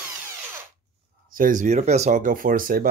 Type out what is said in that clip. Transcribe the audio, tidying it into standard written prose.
Vocês viram, pessoal, que eu forcei